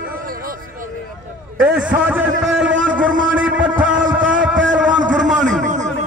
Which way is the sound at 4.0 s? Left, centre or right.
Right.